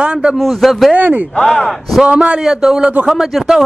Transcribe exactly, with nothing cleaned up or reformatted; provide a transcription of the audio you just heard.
Uganda Museveni Soomaaliya dawladu kama jirto.